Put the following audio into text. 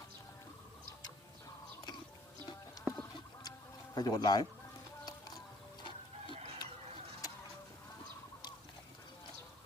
ประโยชน์หลาย